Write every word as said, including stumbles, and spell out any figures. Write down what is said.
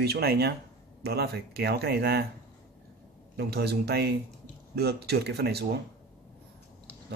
Chỗ này nhá, đó là phải kéo cái này ra, đồng thời dùng tay đưa trượt cái phần này xuống.